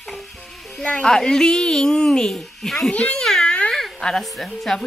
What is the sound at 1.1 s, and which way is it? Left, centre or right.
Speech, centre.